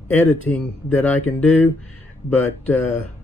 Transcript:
Editing that I can do, but